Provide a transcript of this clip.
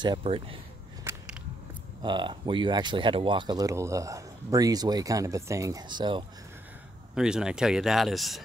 Separate, where you actually had to walk a little breezeway kind of a thing. So the reason I tell you that is